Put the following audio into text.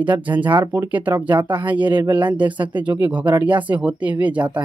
इधर झंझारपुर की तरफ जाता है ये रेलवे लाइन, देख सकते हैं, जो कि घोघररिया से होते हुए जाता